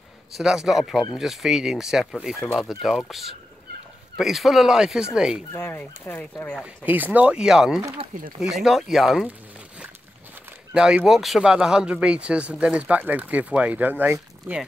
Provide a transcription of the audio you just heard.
So that's not a problem, just feeding separately from other dogs. But he's full of life, isn't he? Very, very, very active. He's not young. He's a happy little thing. He's not young. Now, he walks for about 100 metres and then his back legs give way, don't they? Yeah.